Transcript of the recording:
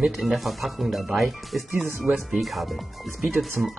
Mit in der Verpackung dabei ist dieses USB-Kabel. Es bietet zum